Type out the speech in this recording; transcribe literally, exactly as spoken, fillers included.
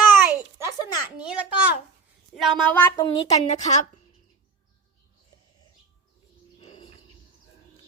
ได้ลักษณะนี้แล้วก็ เรามาวาดตรงนี้กันนะครับ